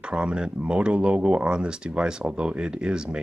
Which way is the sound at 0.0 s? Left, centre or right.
Right.